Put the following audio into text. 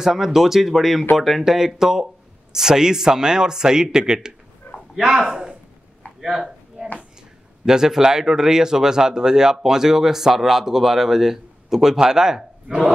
समय दो चीज बड़ी इंपॉर्टेंट है, एक तो सही समय और सही टिकट। जैसे फ्लाइट उड़ रही है सुबह 7 बजे, आप पहुंच गए होगे रात को 12 बजे, तो कोई फायदा है?